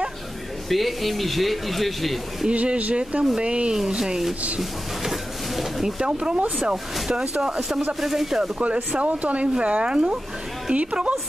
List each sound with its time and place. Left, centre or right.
0.7 s speech: centre
2.5 s speech: right
3.7 s speech: centre
4.6 s a sound: centre
6.0 s speech: right
8.0 s speech: centre
8.9 s speech: right